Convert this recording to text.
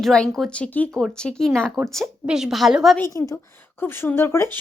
Drawing করছে, কি করছে কি না করছে, বেশ ভালোভাবেই কিন্তু খুব সুন্দর করে।